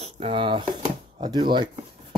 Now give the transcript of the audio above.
I do like